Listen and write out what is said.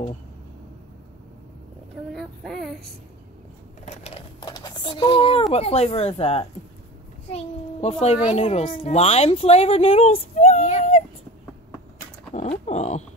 Coming out fast. Score! What flavor is that? What flavor of noodles? Lime flavored noodles? What? Yep. Oh.